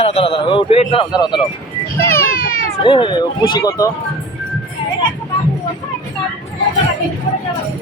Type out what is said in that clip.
দাঁড়াও দাঁড়াও দাঁড়াও, উঠে দাঁড়াও দাঁড়াও দাঁড়াও। এ ও খুশি কত।